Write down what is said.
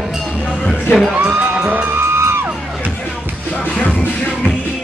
Let's give it up for Albert.